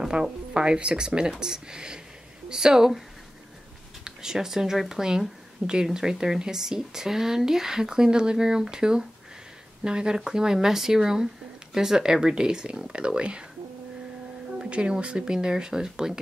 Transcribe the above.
About 5-6 minutes. So she has to enjoy playing. Jaden's right there in his seat. And yeah, I cleaned the living room too. Now I gotta clean my messy room. This is an everyday thing, by the way. But Jaden was sleeping there, so his blanket.